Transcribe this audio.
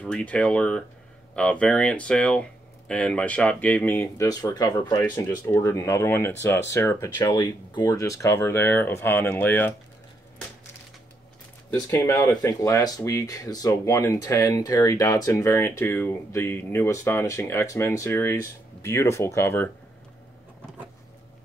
Retailer variant sale, and my shop gave me this for cover price and just ordered another one. It's Sara Pichelli, gorgeous cover there of Han and Leia. This came out, I think, last week. It's a 1 in 10 Terry Dodson variant to the new Astonishing X-Men series. Beautiful cover.